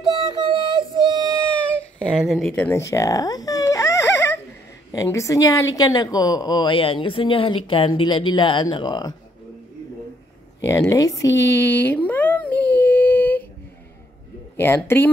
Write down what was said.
Ako, Lacey! Ayan, nandito na siya. Ay, ah! Ayan, gusto niya halikan ako. Oh, ayan, gusto niya halikan. Dila-dilaan ako. Ayan, Lacey. Mommy. Ayan, 3